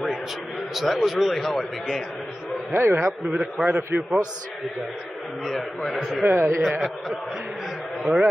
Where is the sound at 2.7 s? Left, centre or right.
Right.